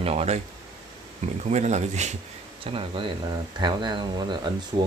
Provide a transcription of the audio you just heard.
Nhỏ ở đây mình không biết nó là cái gì, chắc là có thể là tháo ra xong rồi ấn xuống.